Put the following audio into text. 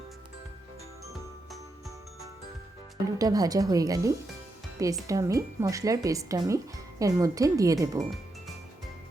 আলুটা ভাজা হয়ে গেলেই মশলার পেস্টটা আমি এর মধ্যে দিয়ে দেব।